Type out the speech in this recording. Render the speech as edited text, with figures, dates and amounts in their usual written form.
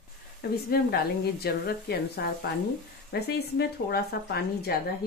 अब इसमें हम डालेंगे ज़रूरत के अनुसार पानी। वैसे इसमें थोड़ा सा पानी ज़्यादा ही।